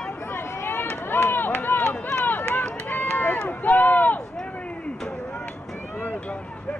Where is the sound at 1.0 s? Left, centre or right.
Left.